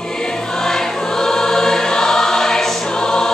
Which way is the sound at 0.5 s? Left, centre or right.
Centre.